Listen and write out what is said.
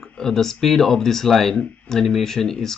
The speed of this line animation is